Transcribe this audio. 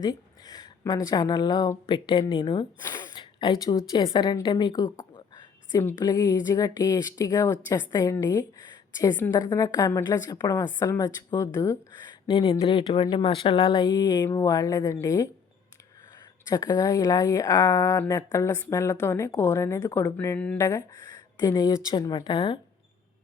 మన ఛానల్లో పెట్టాను నేను. అవి చూసి చేశారంటే మీకు సింపుల్గా, ఈజీగా, టేస్టీగా వచ్చేస్తాయండి. చేసిన తర్వాత నాకు కామెంట్లో చెప్పడం అస్సలు మర్చిపోవద్దు. నేను ఇందులో ఎటువంటి మసాలాలు అవి ఏమి వాడలేదండి. చక్కగా ఇలా ఆ నెత్తళ్ళ స్మెల్తోనే కూర అనేది కడుపు నిండగా తినేయొచ్చు అనమాట.